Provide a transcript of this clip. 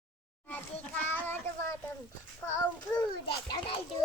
สวัสดีค่ะเราจะมาทำพอผู้เด็กได้ดู